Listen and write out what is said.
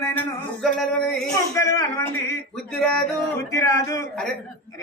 బుగ్గలు బుగ్గలు అనుమంది. బుద్ధి రాదు. బుద్ధి రాదు. అరే.